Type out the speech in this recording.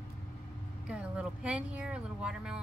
Got a little pen here, a little watermelon.